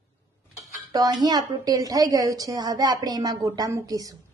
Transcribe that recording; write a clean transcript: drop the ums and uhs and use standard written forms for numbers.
તો અહીં આપણું તેલ થઈ ગયું છે. હવે આપણે એમાં ગોટા મૂકીશું.